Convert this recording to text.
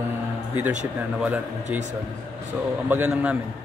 Leadership na nawala ni Jason. So, ambagan lang namin.